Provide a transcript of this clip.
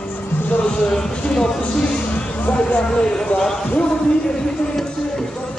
Dus dat is misschien al precies 5 jaar geleden vandaag. Hulde hier in het circus.